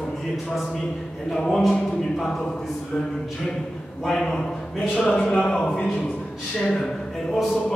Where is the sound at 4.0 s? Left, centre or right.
Centre.